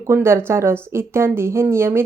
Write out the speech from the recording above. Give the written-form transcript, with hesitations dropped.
चुकंदरचा रस इत्यादी हे नियमित.